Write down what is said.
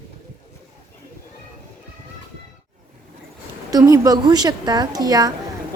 तुम्ही बघू शकता की या.